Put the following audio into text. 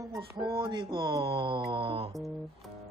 서원이가.